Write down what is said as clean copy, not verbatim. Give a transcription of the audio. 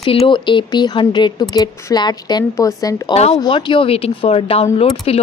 Filo AP100 to get flat 10% off. Now what you're waiting for? Download Filo